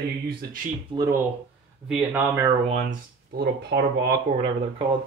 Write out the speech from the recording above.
You use the cheap little Vietnam era ones, the little Portable Aqua or whatever they're called.